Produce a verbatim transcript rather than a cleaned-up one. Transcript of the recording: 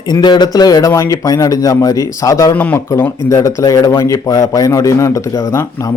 இந்த இடத்துல இடம் வாங்கி பயனடைஞ்ச மாதிரி சாதாரண மக்களும் இந்த இடத்துல இடம் வாங்கி ப பயனடையணுன்றதுக்காக தான் நாம்.